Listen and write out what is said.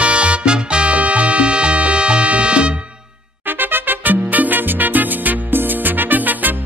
(no speech)